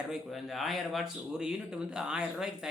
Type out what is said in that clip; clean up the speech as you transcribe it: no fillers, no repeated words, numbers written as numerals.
ரூபாய்க்கு அந்த 1000 வாட்ஸ் ஒரு யூனிட் வந்து 1000 ரூபாய்க்கு.